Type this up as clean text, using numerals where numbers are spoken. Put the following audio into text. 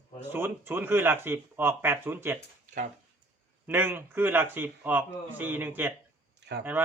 0 0คือหลัก10ออก807 ครับ 1คือหลัก10ออก417 ครับ เห็นไหม